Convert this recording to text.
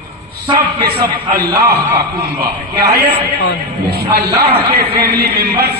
सब के सब अल्लाह का कुनबा है। क्या है ये? अल्लाह के फैमिली मेंबर्स।